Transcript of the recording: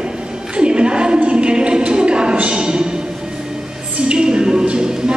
Teneva na cantina che era tutt'una cu 'a cucina. Si chiudo ll'uocchie,